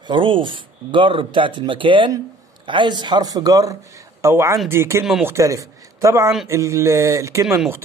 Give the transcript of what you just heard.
حروف جر بتاعت المكان، عايز حرف جر أو عندي كلمة مختلفة. طبعا الكلمة المختلفة.